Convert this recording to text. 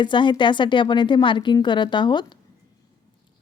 आहे, त्यासाठी आपण इथे मार्किंग करत आहोत.